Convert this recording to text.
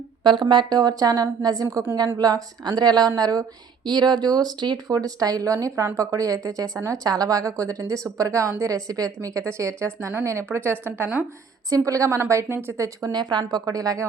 Welcome back to our channel Nazeem cooking and blogs. అందరూ ఎలా ఉన్నారు? ఈరోజు స్ట్రీట్ ఫుడ్ స్టైల్లోని ప్రాన్ పకోడీ అయితే చేశాను. చాలా బాగా కుదిరింది, సూపర్గా ఉంది. రెసిపీ అయితే మీకైతే షేర్ చేస్తున్నాను. నేను ఎప్పుడు చేస్తుంటాను. సింపుల్గా మనం బయట నుంచి తెచ్చుకునే ప్రాన్ పకోడీ లాగే.